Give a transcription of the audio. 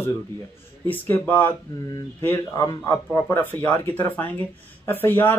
ज़रूरी है। इसके बाद फिर हम अब प्रॉपर FIR की तरफ आएंगे। FIR।